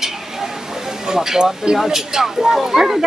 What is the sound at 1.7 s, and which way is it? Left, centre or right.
Speech, centre.